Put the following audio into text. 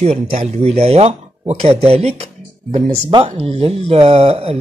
نتاع الولاية، وكذلك بالنسبة.